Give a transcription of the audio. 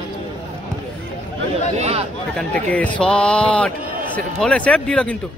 সেখান থেকে শট বলে সেভ দিল কিন্তু।